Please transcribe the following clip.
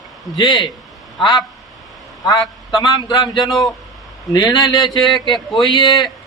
જે આ તમામ ગ્રામજનો નિર્ણય લે છે કે કોઈએ.